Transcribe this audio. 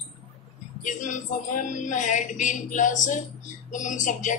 Yes, ma'am. For ma'am, had been plus ma'am subject.